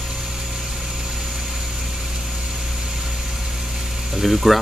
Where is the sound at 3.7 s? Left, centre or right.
Centre.